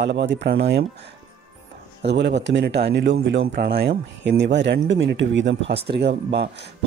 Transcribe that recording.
കപാലഭാതി പ്രാണായാമം, അതുപോലെ 10 മിനിറ്റ് അനുലോം വിലോം പ്രാണായാമം എന്നിവ 2 മിനിറ്റ് വീതം ഭസ്ത്രിക.